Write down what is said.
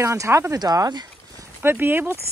On top of the dog, but be able to